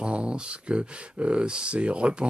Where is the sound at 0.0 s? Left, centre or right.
Right.